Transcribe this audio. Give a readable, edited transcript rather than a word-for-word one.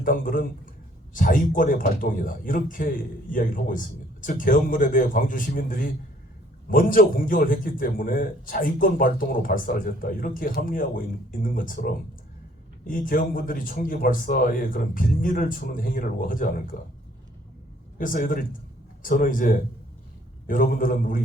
일당들은 자위권의 발동이다 이렇게 이야기를 하고 있습니다. 즉 계엄군에 대해 광주 시민들이 먼저 공격을 했기 때문에 자위권 발동으로 발사를 했다 이렇게 합리하고 있는 것처럼 이 계엄군들이 총기 발사의 그런 빌미를 주는 행위를 하지 않을까. 그래서 얘들이 저는 이제 여러분들은 우리